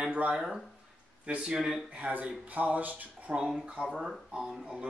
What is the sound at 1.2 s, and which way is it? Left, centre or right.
Speech, centre.